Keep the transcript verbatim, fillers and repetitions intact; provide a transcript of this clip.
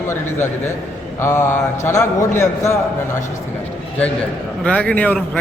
Release ಆಗಿದೆ. ಚೆನ್ನಾಗಿ ಓಡಲಿ ಅಂತ ನಾನು ಆಶಿಸ್ತೀನಿ ಅಷ್ಟೇ. ಜೈ ಜೈ. ರಾಗಿಣಿ ಅವರು.